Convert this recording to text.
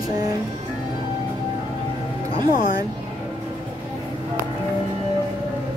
Come on.